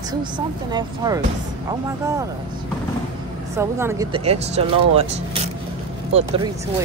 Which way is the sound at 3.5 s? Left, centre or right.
Centre.